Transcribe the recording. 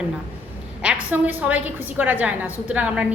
না। একসঙ্গে সবাইকে খুশি করা যায় না, সুতরাং আমরা।